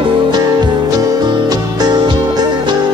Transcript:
(no speech)